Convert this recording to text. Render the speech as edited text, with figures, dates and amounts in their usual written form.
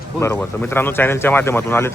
बरोबर. तर मित्रांनो, चॅनलच्या माध्यमातून आले.